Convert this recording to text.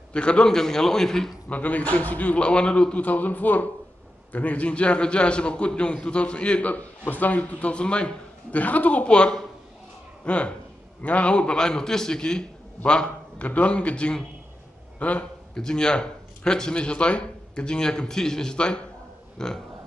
Te ka don kane nga la ong ïa phi, ma kane ka 10th Schedule ka la wan naduh 2004. Kane ka jingjia ka jia shaba kut jong 2008 bad ba sdang 2009. Te ha kato ka por, nga mut ban ai notice ïa ki ba ka don ka jingïaphet shane shatai, ka jingïakynthih shane shatai.